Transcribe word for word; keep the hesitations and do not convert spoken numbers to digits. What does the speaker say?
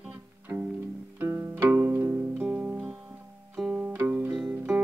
(no speech)